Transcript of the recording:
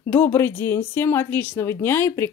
Добрый день всем, отличного дня и прекрасного.